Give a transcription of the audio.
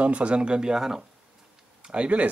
Fazendo gambiarra, não. Aí beleza.